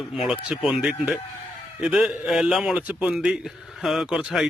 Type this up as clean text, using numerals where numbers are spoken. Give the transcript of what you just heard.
മുളച്ച് പൊന്തിയിട്ടുണ്ട്. ഇത് എല്ലാം മുളച്ച് പൊന്തി കുറച്ച് ഹൈറ്റ്.